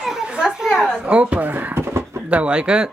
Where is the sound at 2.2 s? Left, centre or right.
Right.